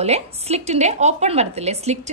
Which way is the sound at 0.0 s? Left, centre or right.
Centre.